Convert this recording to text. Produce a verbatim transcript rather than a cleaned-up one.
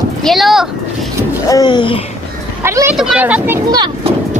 ये लो। अरे मैं तुम्हारे साथ फेंकूंगा।